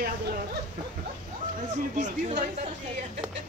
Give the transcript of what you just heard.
Vas-y, le bisbille dans les papiers.